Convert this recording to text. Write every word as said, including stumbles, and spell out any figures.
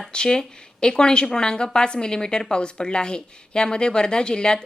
सातशे एकोणऐंशी पूर्णांक पाच मिलीमीटर पाऊस पडला आहे. यामध्ये वर्धा जिल्ह्यात.